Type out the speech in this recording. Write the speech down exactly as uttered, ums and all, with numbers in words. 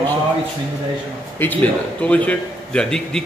Nou, iets minder deze. Iets minder, tonnetje. Ja, die, die.